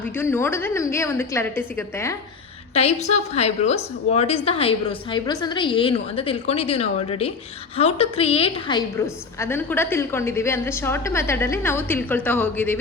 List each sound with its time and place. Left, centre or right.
0.0 s a woman's voice: centre
2.7 s a woman's voice: left; by 12.8 s centre